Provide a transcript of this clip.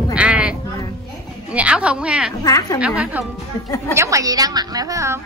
À, áo thun ha. Áo khoác thun. Áo khoác thun. Giống bà gì đang mặc nè phải không?